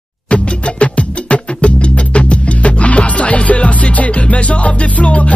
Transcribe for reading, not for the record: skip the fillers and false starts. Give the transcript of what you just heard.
Master is velocity, measure of the flow.